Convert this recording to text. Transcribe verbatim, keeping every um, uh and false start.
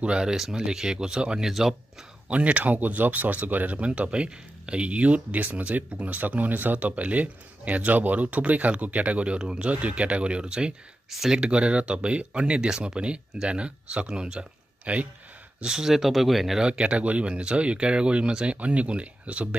कुराहरू यसमा लेखिएको छ। अन्य जब अन्य ठाउँको जब सर्च गरेर पनि तपाईँ यो देशमा चाहिँ पुग्न सक्नुहुनेछ। तपाईँले यहाँ जबहरू थुप्रै खालको क्याटेगोरीहरू हुन्छ, त्यो क्याटेगोरीहरू चाहिँ सेलेक्ट गरेर तपाईँ अन्य देशमा पनि जान सक्नुहुन्छ है। जस्तो चाहिँ तपाईँको यहाँनिर क्याटेगोरी भन्ने छ, यो क्याटेगोरीमा चाहिँ अन्य कुनै जस्तो।